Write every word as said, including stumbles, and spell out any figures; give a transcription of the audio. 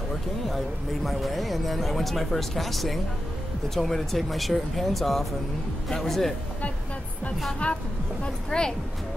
Working, I made my way, and then I went to my first casting. They told me to take my shirt and pants off, and that was it. That, that's, that's how it happened. That's great.